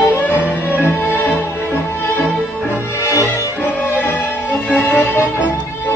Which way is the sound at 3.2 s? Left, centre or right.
Left.